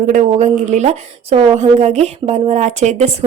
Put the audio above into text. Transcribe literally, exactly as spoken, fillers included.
ಹೊರಗಡೆ ಹೋಗಂಗಿರ್ಲಿಲ್ಲ. ಸೊ ಹಾಗಾಗಿ ಭಾನುವಾರ ಆಚೆ ಇದ್ದೆ. ಸೊ.